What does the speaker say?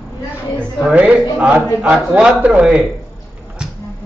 Esto es A4E.